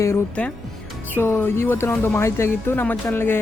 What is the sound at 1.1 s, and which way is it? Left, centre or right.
Speech, left.